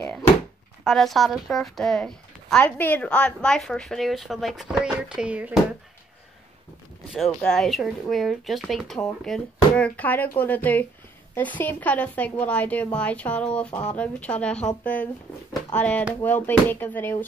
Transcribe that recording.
Yeah. And it's Adam's birthday. I made my first video was from like 3 or 2 years ago. So guys, we're just been talking. We're kind of going to do the same kind of thing what I do in my channel with Adam, trying to help him, and then we'll be making videos.